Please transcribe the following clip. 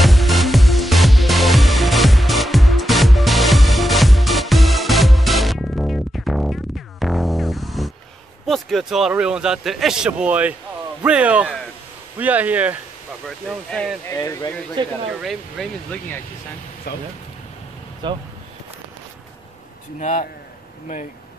What's good to all the real ones out there? It's your boy, Real. We out here. My birthday. You know what I'm saying? Hey, Raymond's looking at you, son. So? So? Do not make